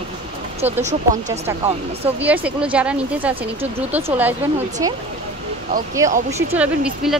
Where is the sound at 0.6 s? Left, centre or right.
Right.